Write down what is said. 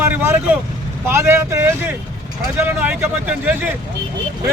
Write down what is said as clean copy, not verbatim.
వరకు పాదయాత్ర చేసి ప్రజలను ఐకమత్యం చేసి.